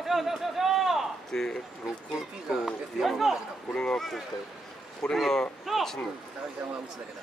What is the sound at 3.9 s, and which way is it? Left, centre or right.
Speech, centre.